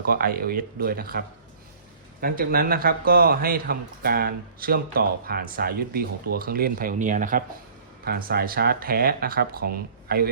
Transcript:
ก็ iOS ด้วยนะครับ หลังจากนั้นนะครับก็ให้ทำการเชื่อมต่อผ่านสาย USB ของตัวเครื่องเล่น Pioneer นะครับ ผ่านสายชาร์จแท้นะครับของ iOS.